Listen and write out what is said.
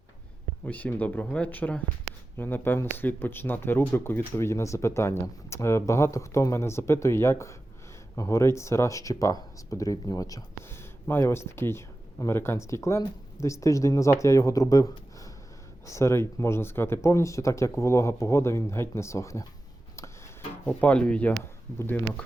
Усім доброго вечора. Вже, напевно, слід починати рубрику відповіді на запитання. Багато хто мене запитує, як горить сира щепа з подрібнювача. Маю ось такий американський клен. Десь тиждень назад я його дробив. Сирий, можна сказати, повністю, так як волога погода, він геть не сохне. Опалюю я будинок.